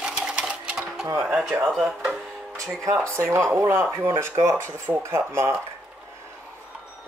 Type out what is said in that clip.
Alright, add your other 2 cups. So you want all up, you want it to go up to the 4 cup mark.